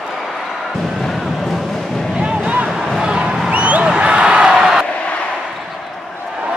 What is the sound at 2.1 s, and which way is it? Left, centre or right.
Boat, centre.